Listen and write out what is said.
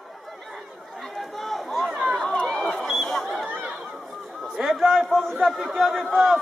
Et blanc, il faut vous appliquer en défense.